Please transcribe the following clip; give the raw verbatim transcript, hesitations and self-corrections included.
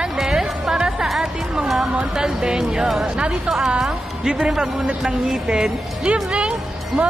Fernandez para sa ating mga Montalbeño. Narito ang libreng pabunot ng ngipin, libreng.